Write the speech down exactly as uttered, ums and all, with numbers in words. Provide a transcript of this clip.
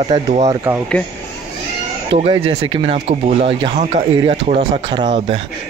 आता है द्वारका। ओके, तो गाइस जैसे कि मैंने आपको बोला यहाँ का एरिया थोड़ा सा ख़राब है।